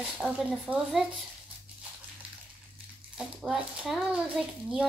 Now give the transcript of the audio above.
Let's open the full of it. It like kind of looks like neon.